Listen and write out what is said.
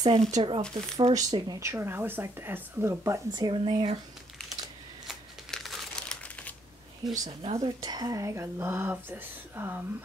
Center of the first signature, and I always like to add little buttons here and there. Here's another tag. I love this.